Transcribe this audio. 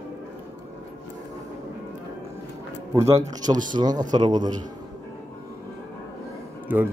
Buradan çalıştırılan at arabaları. Gördüğünüz.